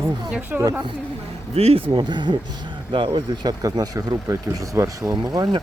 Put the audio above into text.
Якщо ви нас візьмете. Візьмемо. Да, ось дівчатка з нашої групи, які вже звершили омивання.